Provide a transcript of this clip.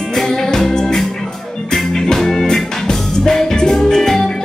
Now. But you